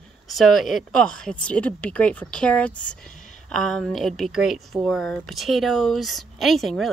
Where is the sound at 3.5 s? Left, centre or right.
Centre.